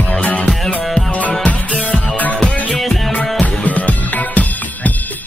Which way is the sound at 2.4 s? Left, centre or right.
Left.